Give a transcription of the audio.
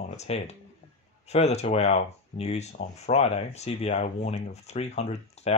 On its head. Further to our news on Friday, CBA warning of 300,000.